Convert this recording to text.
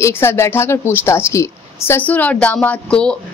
एक साथ बैठाकर पूछताछ की। ससुर और दामाद को।